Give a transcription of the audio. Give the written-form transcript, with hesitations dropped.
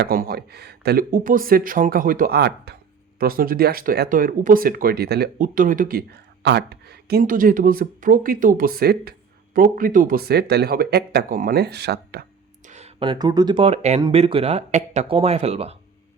কম হয়, তাহলে উপসেট সংখ্যা হয়তো 8। প্রশ্ন যদি আসতো এত এর উপসেট কয়টি, তাহলে উত্তর হয়তো কি 8। কিন্তু যেহেতু বলছে প্রকৃত উপসেট, প্রকৃত উপসেট, তাহলে হবে একটা কম, মানে 7টা। মানে 2 to the power n বের করে একটা কমায় ফেলবা।